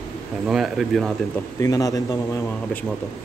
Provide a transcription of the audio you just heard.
Ayan, mamaya review natin to. Tingnan natin to mamaya mga kabeshmoto.